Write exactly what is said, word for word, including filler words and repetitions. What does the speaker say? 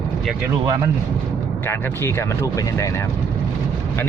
อยากจะรู้ว่ามัน การขับขี่การบรรทุกเป็นยังไงนะครับ อัน